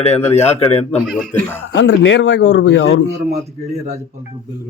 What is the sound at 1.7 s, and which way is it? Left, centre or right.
Speech, left.